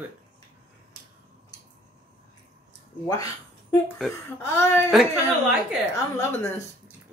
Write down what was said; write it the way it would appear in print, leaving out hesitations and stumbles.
Wow. I kind of like it. I'm loving this.